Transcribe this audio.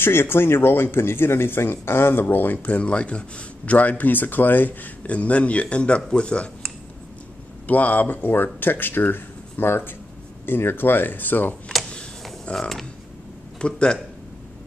Sure you clean your rolling pin. You get anything on the rolling pin like a dried piece of clay, and then you end up with a blob or texture mark in your clay. So put that